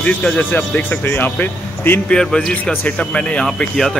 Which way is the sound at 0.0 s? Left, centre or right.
Centre.